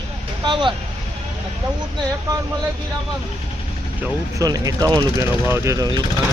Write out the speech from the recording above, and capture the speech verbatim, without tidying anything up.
એકાવન, ચૌદ ને એકાવન માં લખી રાખવાનું. ચૌદસો ને એકાવન રૂપિયાનો ભાવ છે. તમે જો.